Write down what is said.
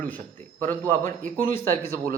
शकते. परंतु आपण 19 तारखेचं बोलत.